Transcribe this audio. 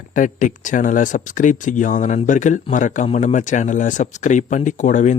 Tech சேனலை subscribe செய்யாத நண்பர்கள் மறக்காமல் நம்ம சேனலை சப்ஸ்கிரைப் பண்ணி கூடவே.